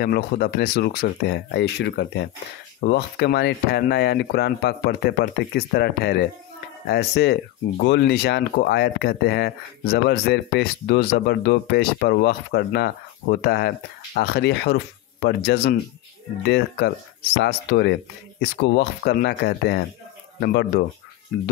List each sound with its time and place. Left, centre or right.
0.0 s speech: left